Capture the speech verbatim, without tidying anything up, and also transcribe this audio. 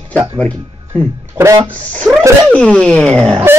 来た、バルキリー。うん。これは、スリー。